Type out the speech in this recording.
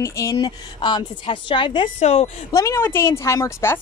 In to test drive this. So let me know what day and time works best.